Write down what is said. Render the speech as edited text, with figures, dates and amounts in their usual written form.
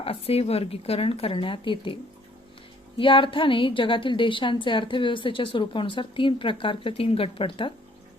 असे वर्गीकरण करण्यात येते. या अर्थाने जगातील देशांचे अर्थव्यवस्थेच्या स्वरूपानुसार तीन प्रकार किंवा तीन गट पडतात.